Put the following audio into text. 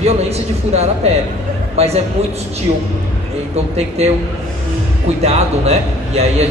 Violência de furar a pele, mas é muito sutil, então tem que ter um cuidado, né? E aí a